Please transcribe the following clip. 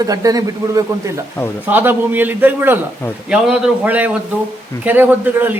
ಗಡ್ಡೆನೆ ಬಿಟ್ಟು ಬಿಡಬೇಕು ಅಂತಿಲ್ಲ. ಸಾದಾ ಭೂಮಿಯಲ್ಲಿ ಇದ್ದಾಗ ಬಿಡಲ್ಲ. ಯಾವ್ದಾದ್ರು ಹೊಳೆ ಹೊದ್ದು, ಕೆರೆ ಹೊದ್ದುಗಳಲ್ಲಿ.